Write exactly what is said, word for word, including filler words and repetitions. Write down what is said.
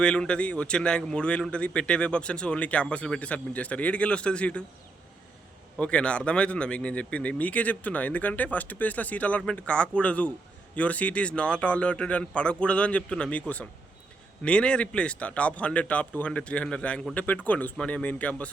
వేలు ఉంటుంది, వచ్చిన ర్యాంక్ మూడు వేలు ఉంటుంది. పెట్టే web options only క్యాంపస్లో పెట్టి సబ్మిట్ చేస్తారు. ఏడికెళ్ళి వస్తుంది సీటు? ఓకేనా? అర్థమవుతుందా మీకు నేను చెప్పింది? మీకే చెప్తున్నా, ఎందుకంటే ఫస్ట్ పేజ్లో సీట్ అలాట్మెంట్ కాకూడదు, your seat is not allotted అని పడకూడదు అని చెప్తున్నా మీకోసం. నేనే రిప్లై ఇస్తా. Top hundred, top two hundred, three hundred rank ఉంటే పెట్టుకోండి ఉస్మానియా మెయిన్ క్యాంపస్.